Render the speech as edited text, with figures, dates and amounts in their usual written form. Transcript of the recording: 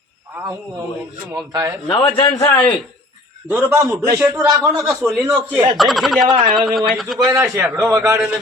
આ હું આમ શું આમ થાય? નવો જન છે આ. દોરબા મોઢું શેટું રાખો ને કે સોલી નો છે. એટલે જઈને શું લેવા આવ્યો છો ભાઈ? બીજું કોઈ ના શેકડો વગાડે ને.